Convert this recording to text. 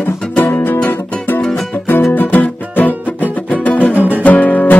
(no speech)